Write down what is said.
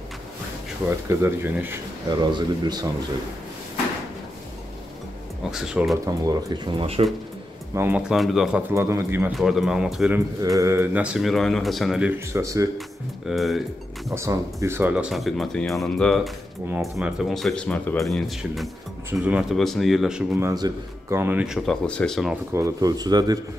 Kifayət qədər geniş ərazili bir sanuzeldir. Aksesuarlar tam olaraq yekunlaşıb. Məlumatlarını bir daha xatırladım və qiymət barədə məlumat verim. Nəsimi rayonu Həsən Əliyev küçəsi, Asan bir saylı asan xidmətin yanında 16 mərtəbə, 18 mərtəbəli yeni tikilinin 3-cü mərtəbəsində yerləşir bu mənzil. Qanuni 2 otaqlı 86 kvadrat ölçüdədir.